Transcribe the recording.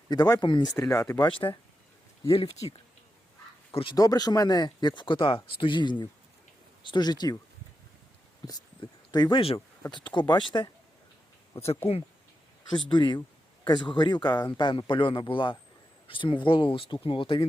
І давай по мені стріляти, бачите? Еле втік. Коротше, добре, що в мене, як в кота, 100 жизнів, 100 життів. То й вижив. А тут тако, бачите? Оце кум щось дурів. Якась горілка, напевно, пальона була. Щось йому в голову стукнуло, та він.